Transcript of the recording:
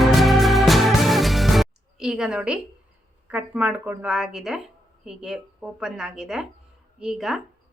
ಈಗ ನೋಡಿ, ಕಟ್ ಮಾಡಿಕೊಂಡು ಆಗಿದೆ, ಹೀಗೆ ಓಪನ್ ಆಗಿದೆ. ಈಗ.